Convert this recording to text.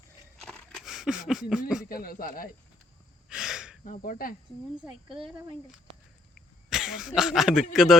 ചിന്നുവിന് ഇരിക്കാനൊരു സ്ഥലമായി. ആ പോട്ടെ. സൈക്കിൾ കയറാൻ ഭയങ്കര. നിൽക്കുന്ന.